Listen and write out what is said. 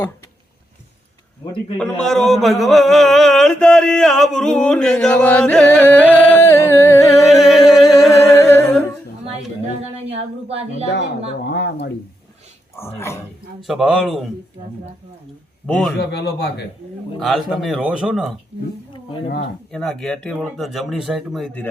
પણ મારો ભગવાન તારી આબરૂ ને જવા દે. અમારી 10 જણાની આબરૂ પાછી લાવે ને માં. હા માડી. સભાવાળું બોલ. પેલો પાકે. હાલ તમે રહો છો ને એના ગેટે વળતા જમણી સાઈડમાં.